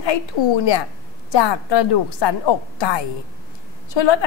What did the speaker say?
Type 2เนี่ยจากกระดูกสันอกไก่ ช่วยลด